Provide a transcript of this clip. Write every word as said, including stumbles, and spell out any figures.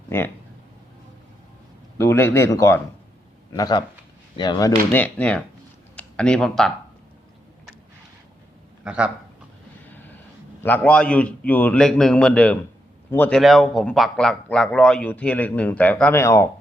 เนี่ย ดูเลขเด่นก่อน นะครับ เดี๋ยวมาดูเนี่ยเนี่ย อันนี้ผมตัด นะครับ หลักร้อยอยู่อยู่เลขหนึ่งเหมือนเดิมงวดที่แล้วผมปักหลักหลักร้อยอยู่ที่เลขหนึ่งแต่ก็ไม่ออก